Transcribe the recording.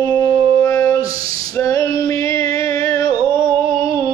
هو السميع.